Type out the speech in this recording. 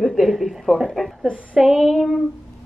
The day before. The same.